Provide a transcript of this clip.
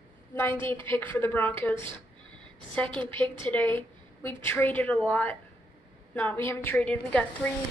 98th pick for the Broncos. Second pick today. We've traded a lot. No, we haven't traded. We got 3.